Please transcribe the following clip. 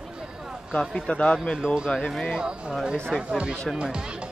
काफ़ी तादाद में लोग आए हुए हैं इस एग्ज़िबिशन में।